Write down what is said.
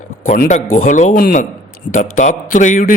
కొండ గుహలో ఉన్న దత్తాత్రేయుడి.